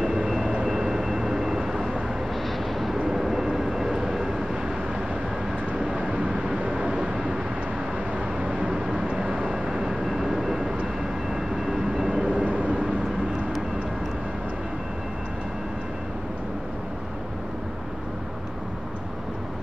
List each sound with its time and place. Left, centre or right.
0.7 s vehicle: centre
5.8 s vehicle: centre
6.0 s vehicle: right
8.4 s vehicle: right
9.7 s vehicle: centre
11.3 s train: centre
12.1 s vehicle: right